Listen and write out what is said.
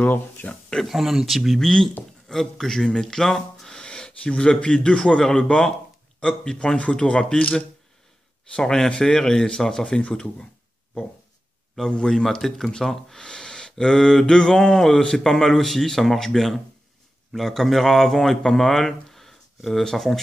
Tiens, je vais prendre un petit bibi, hop, que je vais mettre là. Si vous appuyez deux fois vers le bas, hop, il prend une photo rapide, sans rien faire, et ça fait une photo, quoi. Bon, là vous voyez ma tête comme ça. Devant, c'est pas mal aussi, ça marche bien. La caméra avant est pas mal, ça fonctionne.